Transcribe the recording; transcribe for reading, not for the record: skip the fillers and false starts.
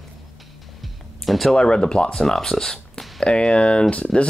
Until I read the plot synopsis. And this